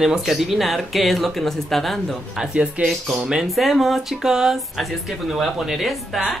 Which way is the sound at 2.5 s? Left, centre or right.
Centre.